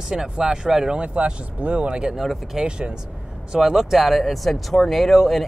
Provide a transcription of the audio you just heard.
Seen it flash red. It only flashes blue when I get notifications. So I looked at it and it said tornado in